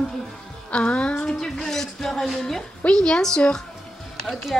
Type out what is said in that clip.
Ah. Est-ce que tu veux explorer le lieu? Oui, bien sûr. Ok.